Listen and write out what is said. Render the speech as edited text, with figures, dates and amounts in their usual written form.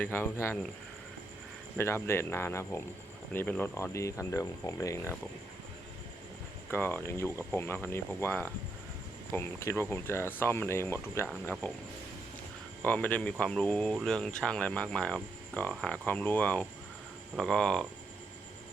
สดีครับทุกท่าน ไม่ได้อัปเดตนานนะครับผม อันนี้เป็นรถออดี้คันเดิมของผมเองนะครับผม ก็ยังอยู่กับผมนะคันนี้เพราะว่า ผมคิดว่าผมจะซ่อมมันเองหมดทุกอย่างนะครับผม ก็ไม่ได้มีความรู้เรื่องช่างอะไรมากมายครับ ก็หาความรู้เอา แล้วก็